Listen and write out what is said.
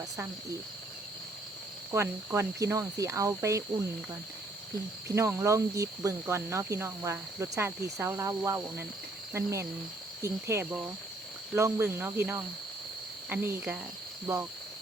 ຊ້ຳອີກ. ກ່ອນພີ່ນ້ອงสิเอาไปอุ่นก่อน พี่น้องลองหยิบเบิ่งก่อนเนาะพี่น้อง ว่ารสชาติที่สาวลาวเว้านั้น มันแม่นจริงแท้บ่ ลองเบิ่งเนาะพี่น้อง อันนี้ก็บอก